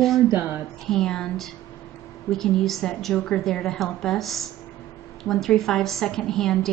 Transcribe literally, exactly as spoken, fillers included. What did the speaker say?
Four dots. Hand. We can use that joker there to help us. One, three, five, second hand.